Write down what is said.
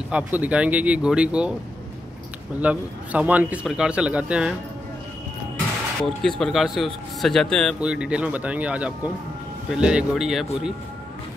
आपको दिखाएंगे कि घोड़ी को मतलब सामान किस प्रकार से लगाते हैं और किस प्रकार से उसको सजाते हैं, पूरी डिटेल में बताएंगे आज आपको। पहले ये घोड़ी है पूरी।